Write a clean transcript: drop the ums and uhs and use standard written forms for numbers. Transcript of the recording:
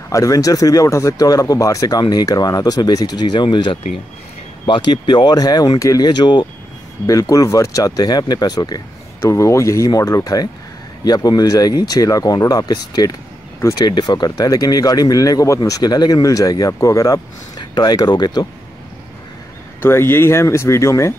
Adventure फिर भी आप उठा सकते हो अगर आपको बाहर से काम नहीं करवाना, तो उसमें बेसिक जो चीज़ें वो मिल जाती हैं। बाकी प्योर है उनके लिए जो बिल्कुल वर्थ चाहते हैं अपने पैसों के, तो वो यही मॉडल उठाए। ये आपको मिल जाएगी 6 लाख ऑन रोड, आपके state to state differ करता है, लेकिन ये गाड़ी मिलने को बहुत मुश्किल है, लेकिन मिल जाएगी आपको अगर आप ट्राई करोगे तो। तो यही है इस वीडियो में।